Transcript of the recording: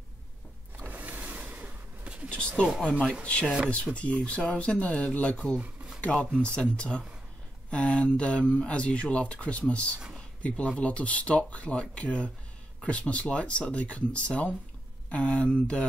I just thought I might share this with you. So I was in a local garden centre, and as usual after Christmas, people have a lot of stock, like Christmas lights that they couldn't sell, and